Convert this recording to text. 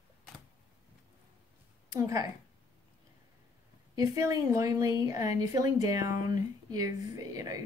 Okay. You're feeling lonely and you're feeling down. You've, you know,